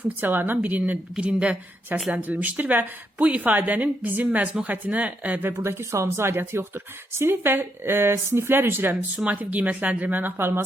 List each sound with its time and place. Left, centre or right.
0.2 s speech: right
1.1 s a woman's voice: centre
5.6 s a woman's voice: right